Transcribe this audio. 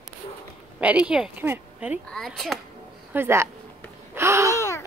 Ready? Here, come here. Ready? Who's that?